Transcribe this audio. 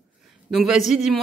Donc vas-y, dis-moi.